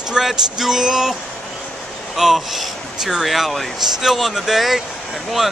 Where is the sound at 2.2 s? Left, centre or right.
Centre.